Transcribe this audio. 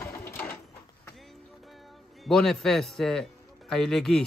Buone feste ai leghisti.